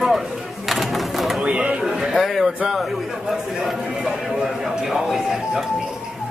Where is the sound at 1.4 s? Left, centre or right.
Right.